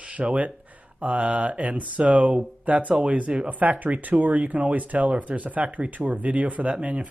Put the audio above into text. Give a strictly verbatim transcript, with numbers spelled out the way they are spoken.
Show it. Uh, and so that's always a factory tour. You can always tell, or if there's a factory tour video for that manufacturer.